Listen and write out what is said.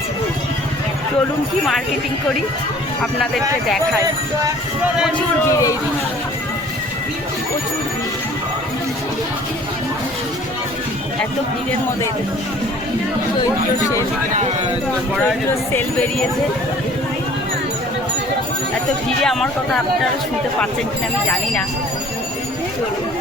চলুন কি মার্কেটিং করি আপনাদেরকে দেখাই। প্রচুর ভিড় এই দিকে, প্রচুর ভিড়। এত ভিড়ের মধ্যে চৈত্র সেল বেরিয়েছে। এত ভিড়ে আমার কথা আপনারা শুনতে পাচ্ছেন কিনা আমি জানি না। চলুন।